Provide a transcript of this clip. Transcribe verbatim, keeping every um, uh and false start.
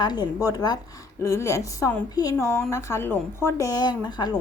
เหรียญโบสถ์รัฐหรือเหรียญสองพี่น้องนะคะ หลวงพ่อแดงนะคะหลวง